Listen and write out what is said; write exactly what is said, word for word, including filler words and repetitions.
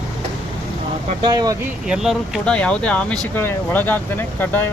ಆ, ಕಡ್ಡಾಯವಾಗಿ ಎಲ್ಲರೂ ಕೂಡ ಯಾವುದೇ ಆಮಿಷಕ್ಕೆ ಒಳಗಾಗ್ದೇ ಕಡ್ಡಾಯ.